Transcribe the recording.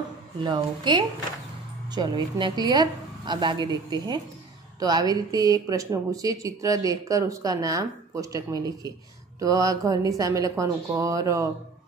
ल। ઓકે, ચલો, इतना ક્લિયર. अब आगे देखते हैं. તો આવી રીતે એક પ્રશ્ન પૂછે, ચિત્ર देखकर उसका નામ કોષ્ટક में लिખીએ. તો આ ઘરની સામે લખવાનું ઘર.